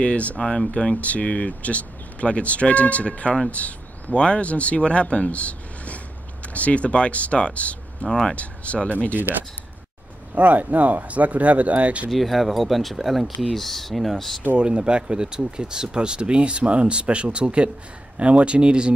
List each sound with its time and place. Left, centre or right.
0.0 s speech: left
0.4 s speech: centre
8.1 s speech: centre
8.4 s speech: left
10.3 s speech: right
12.1 s speech: centre
14.6 s speech: centre